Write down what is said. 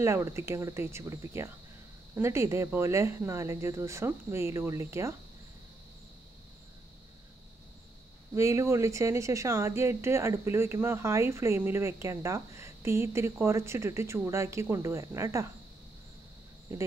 എല്ലായിടത്തേക്കും അങ്ങോട്ട് തേച്ച് പിടിപ്പിക്കുക. എന്നിട്ട് ഇതേപോലെ 4-5 ദിവസം വെയിൽ കൊള്ളിക്കുക. വെയിൽ കൊള്ളിച്ചതിന് ശേഷം ആദ്യമായിട്ട് അടുപ്പിൽ വയ്ക്കുമ്പോൾ ഹൈ ഫ്ലെയിമിൽ വെക്കണ്ട, തീ ഇത്തിരി കുറച്ചിട്ടിട്ട് ചൂടാക്കി കൊണ്ടുവരണം കേട്ടോ.